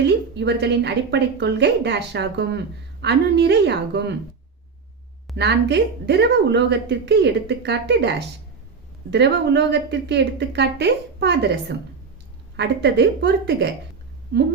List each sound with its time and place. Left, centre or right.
0.0 s a woman's voice: right
5.4 s a woman's voice: right